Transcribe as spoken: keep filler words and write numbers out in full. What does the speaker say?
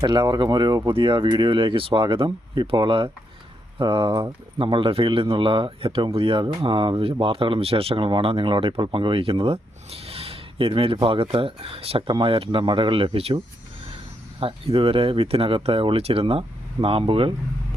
എല്ലാവർക്കും ഒരു പുതിയ വീഡിയോയിലേക്ക് സ്വാഗതം. ഇപ്പോൾ ആ, നമ്മളുടെ ഫീൽഡിൽ നിന്നുള്ള ഏറ്റവും പുതിയ ആ, വാർത്തകളും വിശേഷങ്ങളുമാണ് നിങ്ങളോട് ഇപ്പോൾ പങ്കുവയ്ക്കുന്നത്. എരുമേലി ഭാഗത്ത് ശക്തമായ രണ്ട് മഴകൾ ലഭിച്ചു. ആ, ഇതുവരെ വിത്തിനകത്ത് ഒളിച്ചിരുന്ന നാമ്പുകൾ.